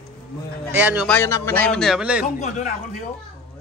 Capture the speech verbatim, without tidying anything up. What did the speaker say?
Em nhưng bao nhiêu năm bên nay mới nể mới lên. Không còn chỗ nào còn thiếu.